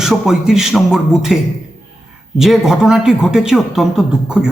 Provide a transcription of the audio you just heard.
235 নম্বর বুথে যে ঘটনাটি ঘটেছে অত্যন্ত দুঃখজনক।